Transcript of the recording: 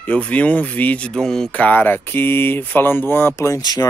Eu vi um vídeo de um cara aqui falando uma plantinha.